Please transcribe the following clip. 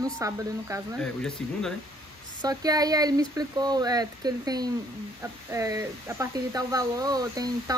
No sábado, no caso, né? É, hoje é segunda, né? Só que aí ele me explicou que ele tem, a partir de tal valor, tem tal.